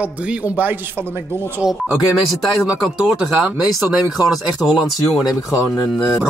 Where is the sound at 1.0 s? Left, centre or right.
Right.